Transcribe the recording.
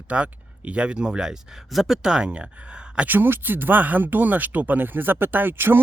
Так, і я відмовляюсь. Запитання. А чому ж ці два гандона штопаних не запитають, чому?